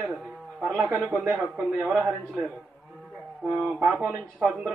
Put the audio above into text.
అది పరలోకాన్ని పొందే హక్కు ఉంది, ఎవరు హరించలేరు. పాపం నుంచి స్వాతంత్రం.